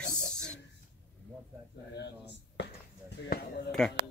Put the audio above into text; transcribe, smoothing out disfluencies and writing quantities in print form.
Okay.